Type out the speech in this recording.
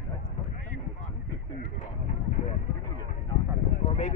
Or maybe.